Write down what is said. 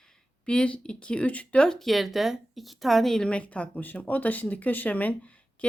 1, 2, 3, 4 yerde 2 tane ilmek takmışım. O da şimdi köşemin.